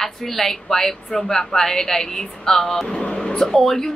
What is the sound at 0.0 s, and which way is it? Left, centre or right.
Speech, centre.